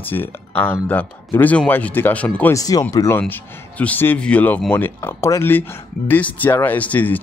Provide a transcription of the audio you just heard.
And the reason why you should take action, because it's still on pre-launch, to save you a lot of money. Currently, this Tiara Estate is